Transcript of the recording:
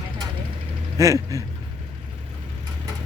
ขนาดนี้